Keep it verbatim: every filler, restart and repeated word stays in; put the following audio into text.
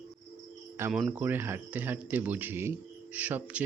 এমন করে হাঁটতে হাঁটতে বুঝি সবচেয়ে।